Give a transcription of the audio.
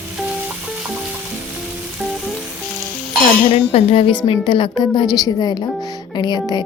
साधारण 15-20 मिनटं लागतात भाजी शिजायला. आणि आता.